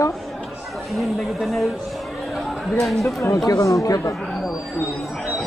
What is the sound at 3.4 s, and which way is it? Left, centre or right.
Speech, left.